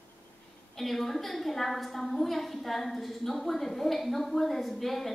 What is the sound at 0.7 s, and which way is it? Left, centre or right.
A woman's voice, centre.